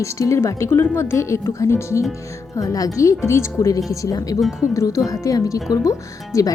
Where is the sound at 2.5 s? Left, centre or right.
Left.